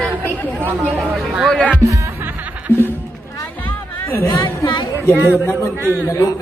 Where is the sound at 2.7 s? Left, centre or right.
Left.